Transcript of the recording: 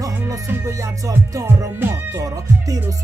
नहौला सँगै आज त र म, तर तेरो।